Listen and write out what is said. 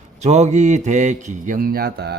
조기 대기경야다.